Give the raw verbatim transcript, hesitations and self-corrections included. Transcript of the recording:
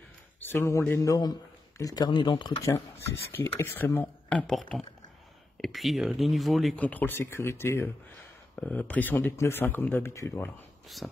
Selon les normes et le carnet d'entretien, c'est ce qui est extrêmement important. Et puis euh, les niveaux, les contrôles sécurité, euh, euh, pression des pneus, enfin comme d'habitude, voilà, tout ça.